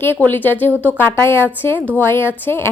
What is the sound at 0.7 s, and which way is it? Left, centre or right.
Speech, right.